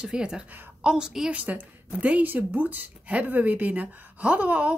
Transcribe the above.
Als eerste, deze boots hebben we weer binnen. Hadden we al.